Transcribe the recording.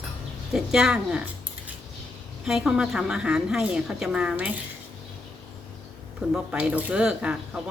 จะจ้างอ่ะ ให้เขามาทำอาหารให้อะเขาจะมาไหม เพิ่นบ่ไปดอกเด้อค่ะ เขาบ่